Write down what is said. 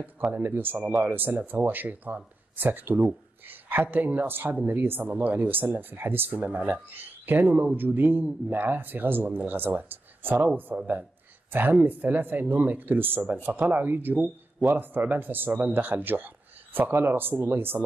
قال النبي صلى الله عليه وسلم: فهو شيطان فاقتلوه. حتى إن أصحاب النبي صلى الله عليه وسلم في الحديث فيما معناه كانوا موجودين معاه في غزوة من الغزوات، فرأوا ثعبان، فهم الثلاثة إن هم يقتلوا الثعبان، فطلعوا يجروا ورا الثعبان، فالثعبان دخل جحر، فقال رسول الله صلى